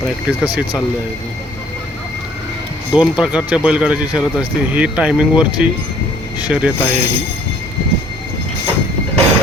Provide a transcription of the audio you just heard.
Practice कशी चालली आहे ती. दोन प्रकारच्या बैलगाड्याची शर्यत असते. ही टायमिंगवरची शर्यत आहे ही.